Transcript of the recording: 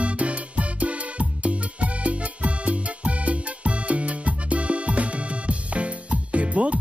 Qué poco.